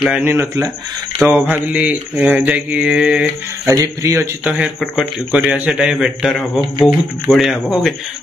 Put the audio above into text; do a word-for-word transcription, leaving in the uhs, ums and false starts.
Plan ହିଁ ନଥିଲା। ତ ଭାବିଲି ଯାଇକି ଆଜି ଫ୍ରି ଅଛି ତ ହେୟାର କଟ୍ କରିବା, ସେଟା ବେଟର ହବ, ବହୁତ ବଢ଼ିଆ ହବ। ଓକେ।